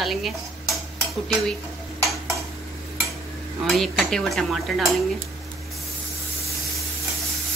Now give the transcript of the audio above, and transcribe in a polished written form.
डालेंगे कुटी हुई, और ये कटे हुए टमाटर डालेंगे।